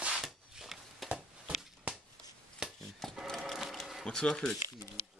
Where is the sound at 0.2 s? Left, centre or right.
Centre.